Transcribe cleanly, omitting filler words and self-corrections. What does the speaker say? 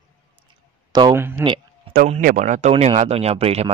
3 2 3 2ပေါ့နော်3 2 5 3ည break ထဲမှာ။